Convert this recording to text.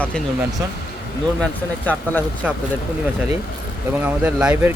সাথে নূর ম্যানশন। নূর ম্যানশনের চারতলায় হচ্ছে আপনাদের পূর্ণিমা শাড়ি এবং আমাদের লাইভের।